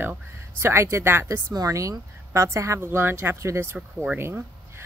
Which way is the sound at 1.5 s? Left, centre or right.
Right.